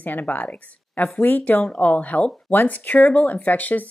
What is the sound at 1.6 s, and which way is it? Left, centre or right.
A woman's voice, left.